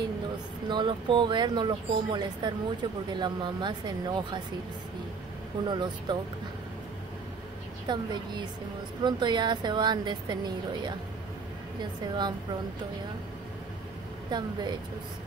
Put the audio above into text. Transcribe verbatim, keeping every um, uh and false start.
Lindos. No los puedo ver, no los puedo molestar mucho porque la mamá se enoja si, si uno los toca. Tan bellísimos. Pronto ya se van de este nido ya. Ya se van pronto ya. Tan bellos.